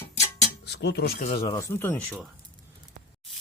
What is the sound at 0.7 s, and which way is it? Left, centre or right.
Speech, left.